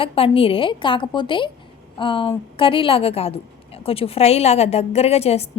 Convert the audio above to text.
పన్నీరే, కాకపోతే కర్రీ లాగా కాదు, కొంచెం ఫ్రై లాగా దగ్గరగా చేస్తున్నాను.